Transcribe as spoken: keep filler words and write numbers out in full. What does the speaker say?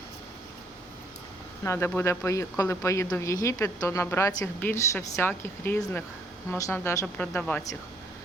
Надо буде, пої- коли поїду в Єгипет, то набрати їх більше всяких різних. Можна навіть продавати їх.